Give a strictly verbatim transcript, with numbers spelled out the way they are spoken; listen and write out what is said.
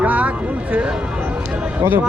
কত?